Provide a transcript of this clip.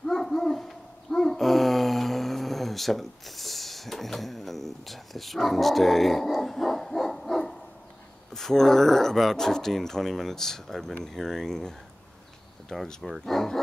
7th, and this Wednesday, for about 15-20 minutes, I've been hearing the dogs barking.